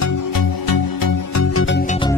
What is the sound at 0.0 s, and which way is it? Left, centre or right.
Music, left.